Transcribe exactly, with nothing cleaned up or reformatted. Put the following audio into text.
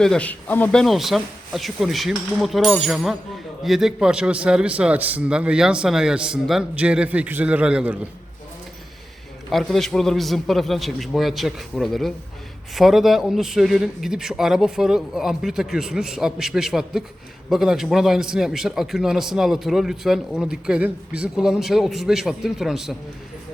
Eder. Ama ben olsam, açık konuşayım, bu motoru alacağıma yedek parça ve servis ağı açısından ve yan sanayi açısından C R F iki yüz elli Rally alırdım. Arkadaş buraları bir zımpara falan çekmiş, boyatacak buraları. Farı da onu söyleyelim, gidip şu araba farı ampulü takıyorsunuz altmış beş wattlık. Bakın arkadaşlar, buna da aynısını yapmışlar. Akünün anasını ağlatır o. Lütfen onu dikkat edin. Bizim kullandığımız şeyler otuz beş watt değil mi Turan Usta?